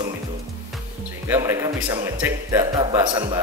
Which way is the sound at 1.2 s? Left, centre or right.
Centre.